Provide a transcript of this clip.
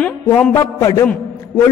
ஓம்பப்படும்.